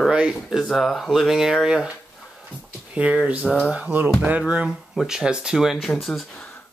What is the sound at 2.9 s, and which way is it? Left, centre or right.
Speech, centre.